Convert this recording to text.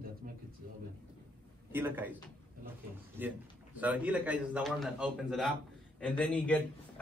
That make it open. Helicase. Helicase. Yeah. So helicase is the one that opens it up, and then you get.